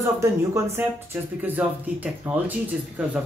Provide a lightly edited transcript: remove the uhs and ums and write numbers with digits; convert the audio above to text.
Of the new concept, just because of the technology, just because of